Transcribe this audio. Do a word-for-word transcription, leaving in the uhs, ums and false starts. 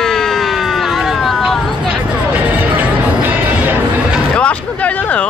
Eu acho que não deu ainda não.